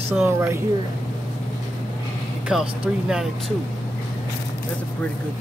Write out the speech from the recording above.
Sun right here, it costs $3.92. That's a pretty good.